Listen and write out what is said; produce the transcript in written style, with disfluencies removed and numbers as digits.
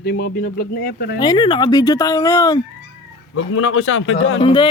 Ito yung mga binablog na Eper. Ayun na, naka-video tayo ngayon. Wag mo na ako isama dyan. Hindi.